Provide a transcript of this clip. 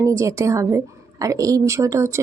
যেতে হবে। আর এই বিষয়টা হচ্ছে।